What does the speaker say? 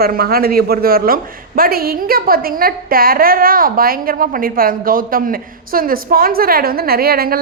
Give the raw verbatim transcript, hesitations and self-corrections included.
மகாநதியை பொறுத்தவரையிலும். பட் இங்கே பார்த்தீங்கன்னா டெரராக பயங்கரமாக பண்ணியிருப்பார் அந்த கௌதம்னு. ஸோ இந்த ஸ்பான்சர் ஆட் வந்து நிறைய இடங்கள்ல.